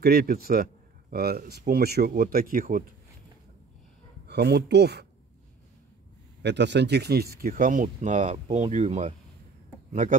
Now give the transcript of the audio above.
Крепится с помощью вот таких вот хомутов. Это сантехнический хомут на полдюйма, на